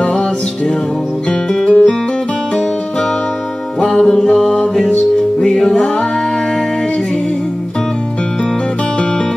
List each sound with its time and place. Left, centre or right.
1.7 s music: left
3.8 s music: centre
4.1 s music: left